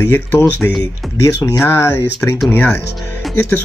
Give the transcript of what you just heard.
Proyectos de 10 unidades, 30 unidades. Este es